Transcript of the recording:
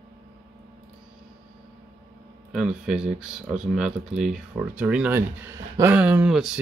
And the physics automatically for the 3090. Let's